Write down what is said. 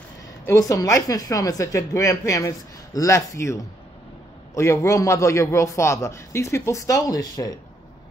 It was some life insurance that your grandparents left you. Or your real mother or your real father. These people stole this shit.